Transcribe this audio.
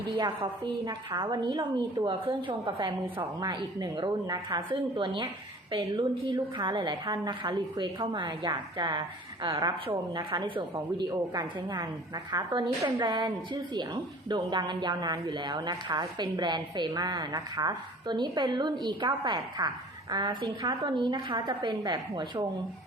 เดียคอฟฟี่นะคะ วันนี้เรามีตัวเครื่องชงกาแฟมือสองมาอีกหนึ่งรุ่นนะคะ ซึ่งตัวเนี้ยเป็นรุ่นที่ลูกค้าหลาย ๆ ท่านนะคะ request เข้ามาอยากจะรับชมนะคะ ในส่วนของวิดีโอการใช้งานนะคะ ตัวนี้เป็นแบรนด์ชื่อเสียงโด่งดังอันยาวนานอยู่แล้วนะคะ เป็นแบรนด์เฟมานะคะ ตัวนี้เป็นรุ่น E98 ค่ะสินค้าตัวนี้นะคะจะเป็นแบบหัวชง